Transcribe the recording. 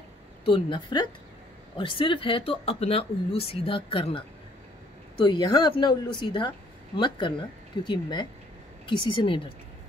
तो नफरत और सिर्फ है तो अपना उल्लू सीधा करना। तो यहाँ अपना उल्लू सीधा मत करना, क्योंकि मैं किसी से नहीं डरती।